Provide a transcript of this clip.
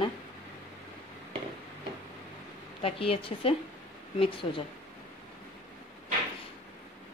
ताकि ये अच्छे से मिक्स हो जाए।